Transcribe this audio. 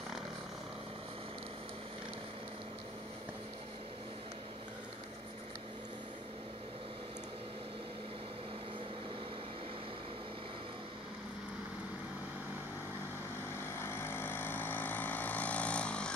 (no speech)